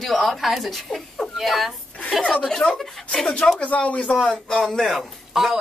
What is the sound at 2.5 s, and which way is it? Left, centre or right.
Speech, centre.